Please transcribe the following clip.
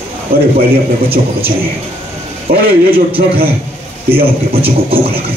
अरे पहले अपने बच्चों को बचाइए। अरे ये जो ट्रक है ये आपके बच्चों को खोखला कर।